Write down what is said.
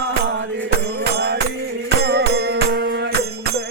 திருவடியே.